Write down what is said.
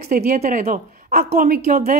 Ιδιαίτερα εδώ. Ακόμη και ο